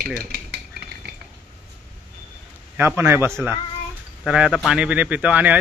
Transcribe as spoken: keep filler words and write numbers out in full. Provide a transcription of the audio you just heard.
Clear. ह्या पण आहे बसला. तर आता पाणी बिणी पितो आणि.